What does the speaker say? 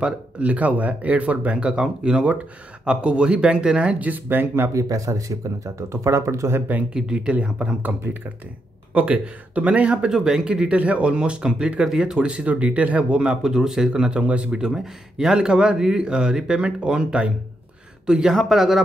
पर लिखा हुआ है add for bank account, you know what, आपको वही बैंक देना है जिस बैंक में आप ये पैसा रिसीव करना चाहते हो। तो फटाफट जो है बैंक की डिटेल यहाँ पर हम कंप्लीट करते हैं। ओके, तो मैंने यहाँ पे जो बैंक की डिटेल है ऑलमोस्ट कंप्लीट कर दी है। थोड़ी सी जो डिटेल है वो मैं आपको जरूर शेयर करना चाहूँगा इस वीडियो में। यहाँ लिखा हुआ है repayment on time, तो यहाँ पर अगर आप